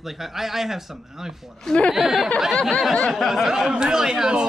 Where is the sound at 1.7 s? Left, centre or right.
Centre.